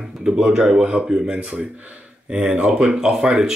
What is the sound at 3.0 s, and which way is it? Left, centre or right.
Speech, centre.